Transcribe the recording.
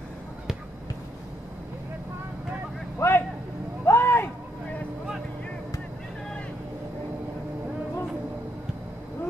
Play! Play!